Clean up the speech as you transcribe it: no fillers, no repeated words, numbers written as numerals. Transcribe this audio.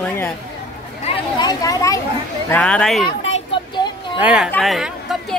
Nha. Đây. Dạ đây. Đây cơm chiên. Đây nè, đây. Cơm chiên.